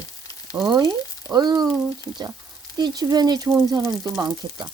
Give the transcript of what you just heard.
어이? 어휴, 진짜. 네 주변에 좋은 사람도 많겠다.